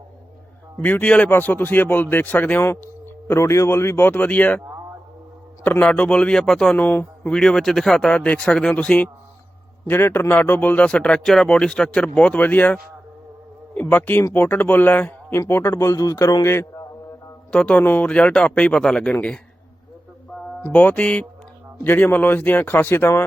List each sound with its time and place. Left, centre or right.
0.8 s a man's voice: left
1.3 s a man's voice: left
3.2 s speech: left
5.6 s speech: left
6.7 s speech: left
7.3 s speech: centre
9.8 s a man's voice: left
11.2 s a man's voice: centre; by 15.4 s left
15.4 s speech: left
15.7 s speech: left
16.4 s speech: left
17.5 s speech: centre
20.6 s a man's voice: left
21.8 s a man's voice: left